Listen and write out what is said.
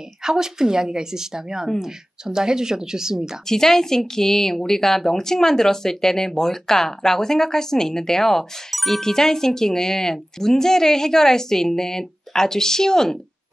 하고 싶은 이야기가 있으시다면 전달해 주셔도 좋습니다. Design thinking, 우리가 명칭만 들었을 때는 뭘까라고 생각할 수는 있는데요. 이 design thinking은 문제를 해결할 수 있는 아주 쉬운